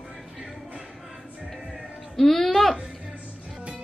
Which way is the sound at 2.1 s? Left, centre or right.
Centre.